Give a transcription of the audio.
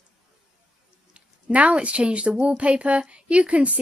Now it's changed the wallpaper, you can see.